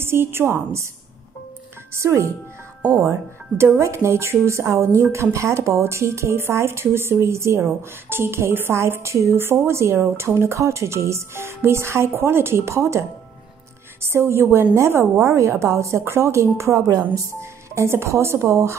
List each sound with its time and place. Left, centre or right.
0.0 s a woman's voice: right
2.0 s a woman's voice: right
14.0 s a woman's voice: right